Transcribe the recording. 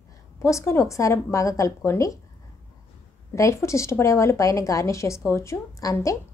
పోసుకొని ఒకసారి బాగా కలుపుకోండి. డ్రై ఫ్రూట్స్ ఇష్టపడే వాళ్ళు పైన గార్నిష్ చేసుకోవచ్చు. అంతే.